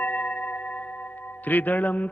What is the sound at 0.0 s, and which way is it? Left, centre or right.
Singing bowl, left.